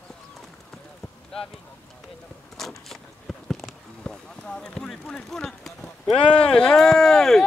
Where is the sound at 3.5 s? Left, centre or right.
Centre.